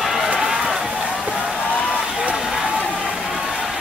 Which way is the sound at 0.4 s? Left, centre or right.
Centre.